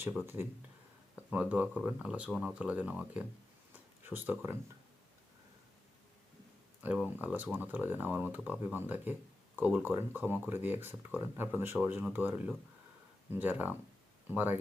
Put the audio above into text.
প্রতিদিন। আপনারা দোয়া করবেন আল্লাহ সুবহানাহু ওয়া তাআলা যেন আমাকে সুস্থ করেন এবং আল্লাহ সুবহানাহু ওয়া তাআলা যেন আমার মতো পাপী বান্দাকে কবুল করেন, ক্ষমা করে দিয়ে অ্যাকসেপ্ট করেন। আপনাদের সবার জন্য দোয়া রইল। যারা মারা।